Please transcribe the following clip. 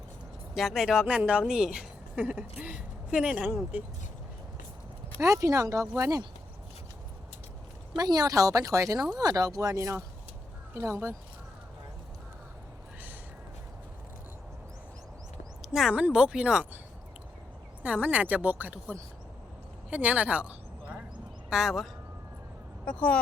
อยากได้ดอกนั่นดอกนี่ คือในหนังนั่นติ ว้าพี่น้องดอกบัวเนี่ย มาเหี่ยวเถาปันข่อยแท้เนาะดอกบัวนี่เนาะ พี่น้องเบิ่ง น้ำมันบกพี่น้อง น้ำมันน่าจะบกค่ะทุกคน เฮ็ดหยังล่ะเฒ่า ปลาบ่ ปลาคอ